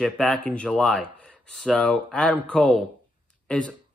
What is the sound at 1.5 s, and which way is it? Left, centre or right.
Speech, centre.